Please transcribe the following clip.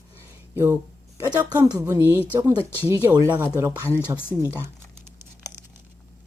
요 뾰족한 부분이 조금 더 길게 올라가도록 반을 접습니다.